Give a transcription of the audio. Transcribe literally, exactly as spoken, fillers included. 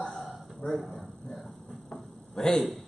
Right. Yeah. Yeah. But hey,